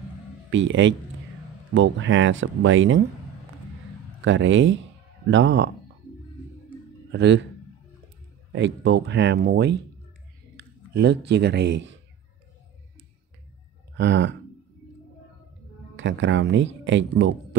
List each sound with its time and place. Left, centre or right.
0.5 s speech: right
4.2 s speech: right
7.1 s speech: right
8.5 s speech: right
13.9 s speech: right
16.0 s speech: right